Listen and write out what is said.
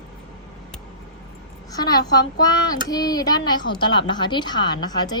ขนาดความกว้างที่ด้านในของตลับนะคะ ที่ฐานนะคะจะ